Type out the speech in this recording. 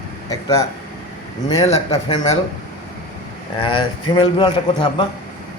একটা মেল একটা female. Female বিড়ালটা কোথায় আব্বা?